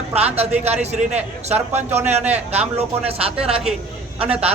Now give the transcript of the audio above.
પ્રાંત અધિકારી શ્રીને, સરપંચોને અને ગામ લોકોને સાથે રાખી અને.